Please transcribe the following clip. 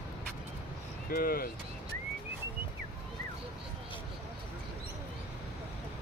Good.